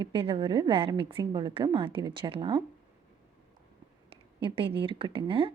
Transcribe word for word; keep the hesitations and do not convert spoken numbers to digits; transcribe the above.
இப்போ இதை ஒரு வேறு மிக்சிங் பவுலுக்கு மாற்றி வச்சிடலாம். இப்போ இது இருக்கட்டுங்க.